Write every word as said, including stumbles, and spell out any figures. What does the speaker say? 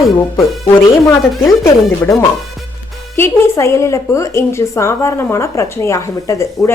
உப்பு ஒரே மாதத்தில் தெரிந்துவிடுமா? கிட்னி செயலிழப்பு இன்று சாதாரணமான பிரச்சனையாகிவிட்டது. உடல்.